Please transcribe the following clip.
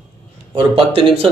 ஒரு 10 நிமிஷம்.